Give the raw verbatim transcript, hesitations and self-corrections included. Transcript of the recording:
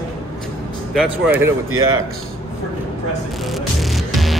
That's where I hit it with the axe. Freaking pressing though.